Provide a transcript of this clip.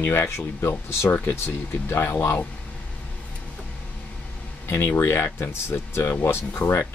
You actually built the circuit so you could dial out any reactance that wasn't correct.